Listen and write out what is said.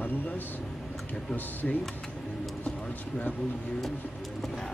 Us, kept us safe in those hardscrabble years.